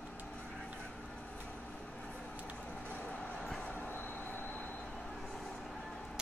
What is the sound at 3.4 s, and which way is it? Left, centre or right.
Train, centre.